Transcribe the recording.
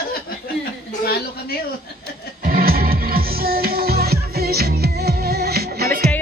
Lalo kami oh. Malis kayo.